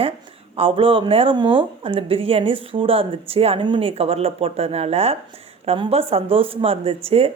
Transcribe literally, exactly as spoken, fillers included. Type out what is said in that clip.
அவ்வளோ நேரமும் அந்த பிரியாணி சூடாக இருந்துச்சு. அலுமினிய கவரில் போட்டதுனால ரொம்ப சந்தோஷமாக இருந்துச்சு.